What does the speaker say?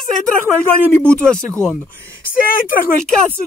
Se entra quel gol io mi butto dal secondo. Se entra quel cazzo.